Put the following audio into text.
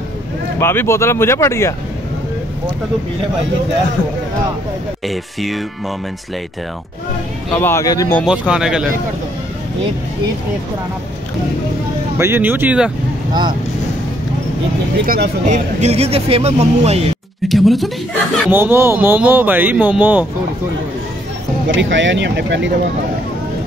भाभी बोतल मुझे पड़ी है। बोतल तो पी ले भाई, A few moments later. अब आ गया जी मोमोज खाने के लिए। एक टेस्ट कराना भाई, ये न्यू चीज़ है। हाँ, ये गिलगित के फेमस मम्मू है ये। क्या बोला तूने? मोमो मोमो भाई मोमो। सॉरी, कभी खाया नहीं हमने, पहली दफा खाया।